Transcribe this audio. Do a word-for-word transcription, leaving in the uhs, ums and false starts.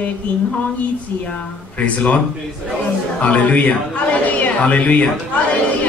健康醫治啊！ Praise the Lord. Hallelujah. Hallelujah. Hallelujah.